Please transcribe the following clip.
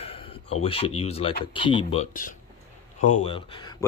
I wish it used like a key, but oh well. But